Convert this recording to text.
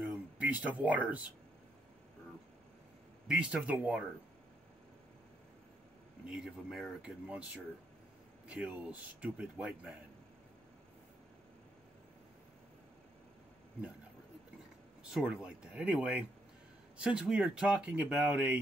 Beast of Waters. Or Beast of the Water. Native American monster kills stupid white man. No, not really, but sort of like that. Anyway, since we are talking about a